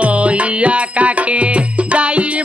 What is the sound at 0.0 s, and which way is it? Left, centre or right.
Music, right.